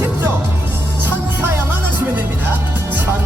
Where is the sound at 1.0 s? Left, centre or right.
Right.